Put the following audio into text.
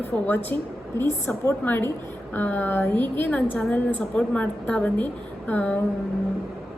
For watching. Please support ಮಾಡಿ. ಹೀಗೆ ನನ್ನ ಚಾನಲ್ನ ಸಪೋರ್ಟ್ ಮಾಡ್ತಾ ಬನ್ನಿ.